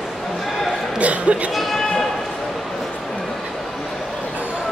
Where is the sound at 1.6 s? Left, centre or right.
Centre.